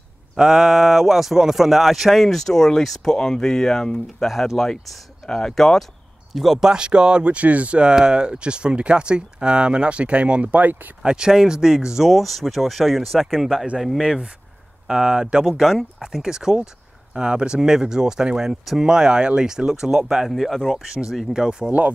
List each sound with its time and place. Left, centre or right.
0.4 s speech: centre
2.2 s speech: centre
6.3 s speech: centre
6.6 s speech: right
7.9 s speech: right
11.0 s speech: centre
14.0 s speech: centre
15.4 s speech: centre
16.1 s speech: centre
20.2 s speech: centre
20.8 s speech: centre